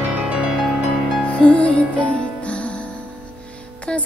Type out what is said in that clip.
吹いていた。風。